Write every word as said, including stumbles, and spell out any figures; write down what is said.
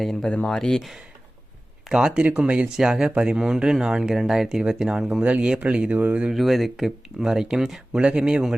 என்பது மாறி காத்திருக்கும் மகிழ்ச்சியாக பதிமூன்று நான்கு ரெண்டாயிரத்தி இருபத்தி நான்கு முதல் ஏப்ரல் இருபதுக்கு வரைக்கும் உலகமே உங்கள்.